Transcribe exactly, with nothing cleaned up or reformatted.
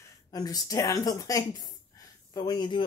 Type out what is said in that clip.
understand the length. But when you do it